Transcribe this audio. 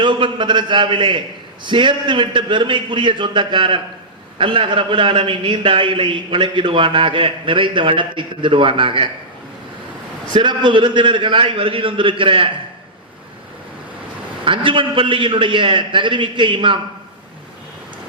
தேவ்பந்த் மதரசாவிலே சேர்த்து விட்ட பெருமைக்குரிய சொந்தக்காரர். அல்லாஹ் ரபுல் ஆலமீன் நீண்ட ஆயுளை வழங்கிடுவானாக, நிறைந்த வளத்தை தந்திடுவானாக. சிறப்பு விருந்தினர்களாய் வருகை தந்திருக்கிற அஞ்சுமன் பள்ளியினுடைய தகுதிமிக்க இமாம்.